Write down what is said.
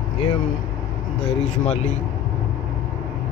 ये हम दायरी शुमाली।